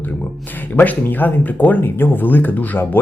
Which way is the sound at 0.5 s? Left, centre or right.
Left.